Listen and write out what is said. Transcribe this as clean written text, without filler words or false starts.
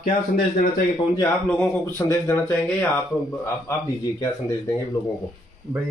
क्या संदेश देना चाहेंगे पवन जी? आप लोगों को कुछ संदेश देना चाहेंगे या आप दीजिए, क्या संदेश देंगे लोगों को? भाई।